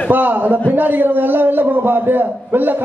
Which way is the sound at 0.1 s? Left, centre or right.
Right.